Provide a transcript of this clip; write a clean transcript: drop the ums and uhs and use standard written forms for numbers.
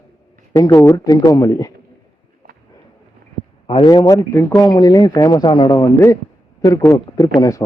எங்கள் ஊர் ட்ரிங்கோமலி. அதே மாதிரி ட்ரிங்கோமலிலையும் ஃபேமஸான இடம் வந்து திருக்கோணேஸ்வரம்.